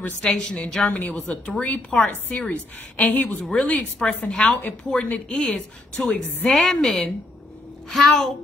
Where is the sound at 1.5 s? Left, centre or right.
Left.